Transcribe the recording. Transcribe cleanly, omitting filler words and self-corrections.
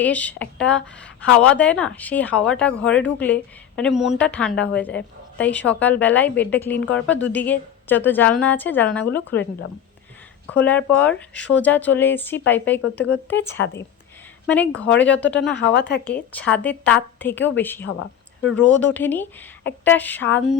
Fresh একটা হাওয়া দেয় না, সেই হাওয়াটা ঘরে ঢুকলে মানে মনটা ঠান্ডা হয়ে যায়। তাই সকালবেলায় বেডটা ক্লিন করার পর দুদিকে যত জানলা আছে জানলাগুলো খুলে নিলাম। খোলার পর সোজা চলে এসেছি পাই পাই করতে করতে ছাদে। মানে ঘরে যতটা না হাওয়া থাকে, ছাদে তার থেকেও বেশি হাওয়া। রোদ ওঠেনি, একটা শান্ত।